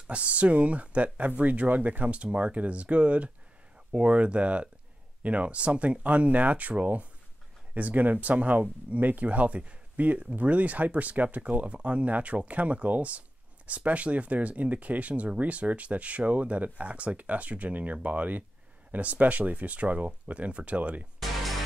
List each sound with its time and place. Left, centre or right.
0.0 s speech: right
21.2 s music: centre